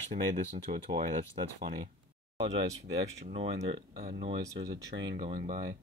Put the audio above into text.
Actually made this into a toy. That's funny. I apologize for the extra noise. There's a train going by.